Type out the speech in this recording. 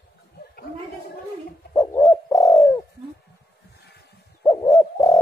Omahe tesih kula nih.